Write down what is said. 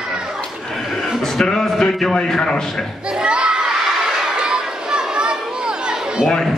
Здравствуйте, мои хорошие! Ой,